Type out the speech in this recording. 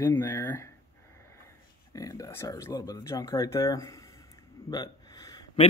In there. And sorry, there's a little bit of junk right there. But made